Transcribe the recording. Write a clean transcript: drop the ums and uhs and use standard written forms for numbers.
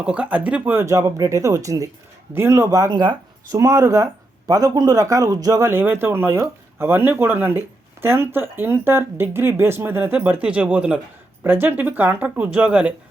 ఒక అదిరిపోయే job update అయితే వచ్చింది. దీనిలో భాగంగా సుమారుగా 11 రకాల ఉద్యోగాలు ఏవైతే ఉన్నాయో అవన్నీ కూడా నండి 10th, inter, degree base మీదనైతే భర్తీ చేయబోతున్నారు. ప్రజెంట్ ఇవి కాంట్రాక్ట్ ఉద్యోగాలే.